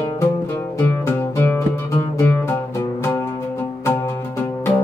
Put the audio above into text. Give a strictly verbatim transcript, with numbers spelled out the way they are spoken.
(no speech)